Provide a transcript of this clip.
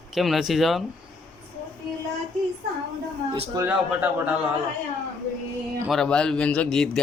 કેમ નથી જવાનું? સ્કૂલ જાઓ ફટાફટ, હાલો હાલો. મારા બાલબેન જો ગીત.